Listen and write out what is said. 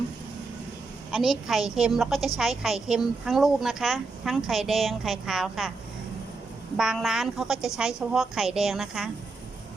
อันนี้ไข่เค็มเราก็จะใช้ไข่เค็มทั้งลูกนะคะ ทั้งไข่แดงไข่ขาวค่ะ บางร้านเขาก็จะใช้เฉพาะไข่แดงนะคะ